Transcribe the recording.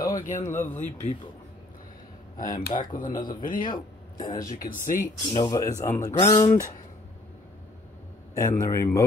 Hello again, lovely people. I am back with another video, and as you can see, Nova is on the ground and the remote.